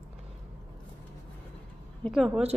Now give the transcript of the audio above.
Koj ua.